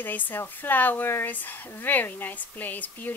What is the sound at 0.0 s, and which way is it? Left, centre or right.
A woman's voice, left.